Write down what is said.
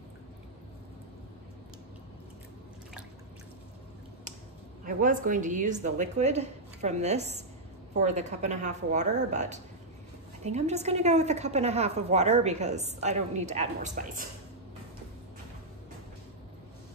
I was going to use the liquid from this for the cup and a half of water, but I think I'm just gonna go with a cup and a half of water because I don't need to add more spice.